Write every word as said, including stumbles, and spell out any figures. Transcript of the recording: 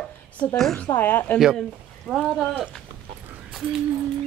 So there's that, and Yep. then right up.